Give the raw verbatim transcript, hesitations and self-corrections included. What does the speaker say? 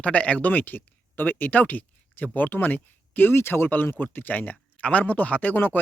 কথাটা একদমই ঠিক। তবে এটাও ঠিক যে বর্তমানে কেউই ছাগল পালন করতে চায় না। আমার মতো হাতে গোনা।